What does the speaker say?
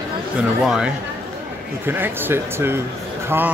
Don't know why. You can exit to car.